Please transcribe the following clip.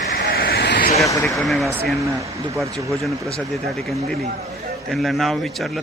सगळ्या परिक्रमेवासियांना दुपारचे भोजन प्रसादी त्या ठिकाणी दिली. त्यांना नाव विचारलं.